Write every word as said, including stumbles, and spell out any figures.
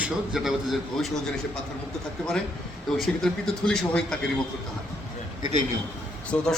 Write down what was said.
যেটা হচ্ছে যে ভবিষ্যতের জন্য সে পাথর মুক্ত থাকতে পারে এবং সেক্ষেত্রে পিত্তথলি সহই তাকে রিমুভ করতে হয়, এটাই নিয়ম। সো।